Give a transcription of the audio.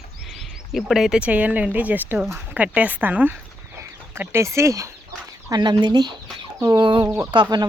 ఇప్పుడైతే చేయలేండి, జస్ట్ కట్టేస్తాను. కట్టేసి అన్నం తిని ఒక హాఫ్ అన్.